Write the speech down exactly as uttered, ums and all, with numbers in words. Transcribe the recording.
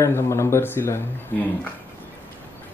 Sama number sila. Hmm.